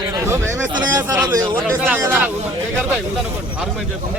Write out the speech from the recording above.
మేమేస్తేనే కదా సార్, అది ఓటేస్తేనే కదా. ఆర్గ్యుమెంట్.